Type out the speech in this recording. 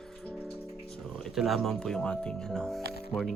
So ito lamang po yung ating morning.